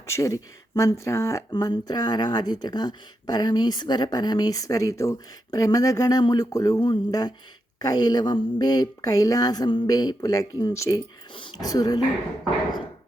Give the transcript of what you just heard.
మంత్రారాధితగా పరమేశ్వర పరమేశ్వరితో ప్రమదగణములు కొలువుండ కైలాసంబే పులకించే సురులు.